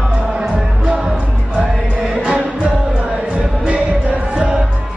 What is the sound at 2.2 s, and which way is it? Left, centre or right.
Music, right.